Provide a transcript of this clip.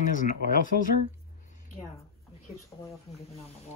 Is an oil filter? Yeah, it keeps oil from getting on the wall.